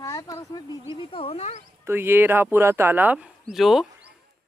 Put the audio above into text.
पर उसमें बीजी भी तो हो ना। तो ये रहा पूरा तालाब जो।